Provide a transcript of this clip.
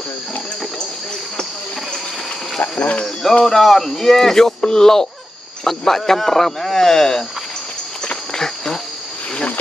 Go down, yes. យកប្លុកអត់បាក់ចាំប្រាប់។